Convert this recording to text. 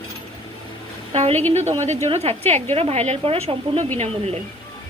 তাহলে কিন্তু তোমাদের জন্য থাকছে একজোড়া ভাইরাল পরা সম্পূর্ণ বিনামূল্যে।